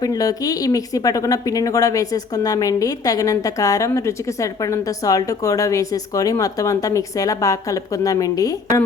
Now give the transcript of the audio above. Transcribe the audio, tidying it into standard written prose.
పిండిలోకి ఈ మిక్సీ పట్టుకున్న పిండిని కూడా వేసేసుకుందామండి. తగినంత కారం, రుచికి సరిపడినంత సాల్ట్ కూడా వేసేసుకొని మొత్తం అంతా మిక్స్ అయ్యేలా బాగా కలుపుకుందామండి. మనం